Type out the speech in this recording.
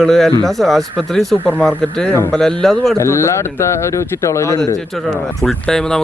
എല്ലാ ആശുപത്രി, super market, അമ്പലം എല്ലാതും അടുത്ത ഒരു ചുറ്റളവിലുണ്ട്. Full time.